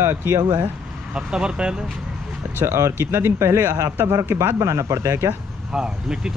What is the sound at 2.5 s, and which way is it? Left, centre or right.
Speech, right.